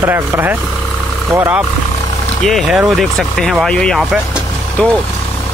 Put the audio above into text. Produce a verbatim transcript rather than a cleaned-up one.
Tractor है। और आप ये हैरो देख सकते हैं भाइयों यहाँ पे। तो।